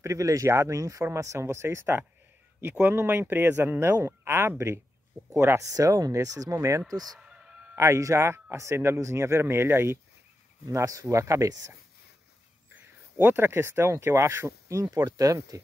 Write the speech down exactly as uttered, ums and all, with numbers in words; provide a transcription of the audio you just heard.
Privilegiado em informação você está. E quando uma empresa não abre o coração nesses momentos, aí já acende a luzinha vermelha aí na sua cabeça. Outra questão que eu acho importante.